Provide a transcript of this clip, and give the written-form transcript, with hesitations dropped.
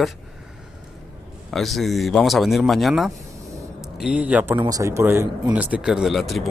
A ver si vamos a venir mañana y ya ponemos ahí por ahí un sticker de la tribu.